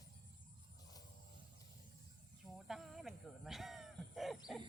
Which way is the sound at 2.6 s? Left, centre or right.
Centre.